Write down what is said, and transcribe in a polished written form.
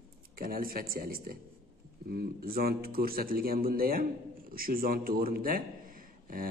Canalis facialisda zond ko'rsatilgan, bunda ham shu zondni o'rnida.